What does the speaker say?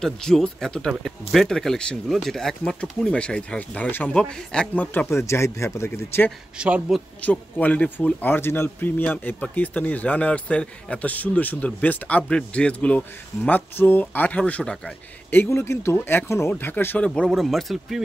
জোস, এতটা বেটার কালেকশনগুলো, যেটা একমাত্র পূর্ণিমা শাড়ি ধারা সম্ভব, একমাত্র আপনাদের জাহিদ ভাই আপনাদেরকে দিচ্ছে সর্বোচ্চ quality full original premium এই পাকিস্তানি রানার্সের এত সুন্দর সুন্দর বেস্ট আপডেট ড্রেসগুলো মাত্র 1800 টাকায়। এইগুলো কিন্তু এখনও ঢাকা শহরে বড় বড় মার্সেল প্রিমিয়াম।